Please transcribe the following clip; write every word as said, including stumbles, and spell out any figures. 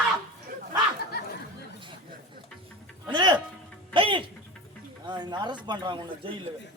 அண்ணே, கை நீட்டு. ஆ, இங்க அரெஸ்ட் பண்றாங்க உன்னை ஜெயில.